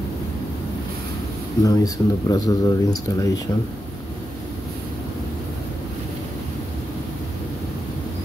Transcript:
Now it's in the process of installation.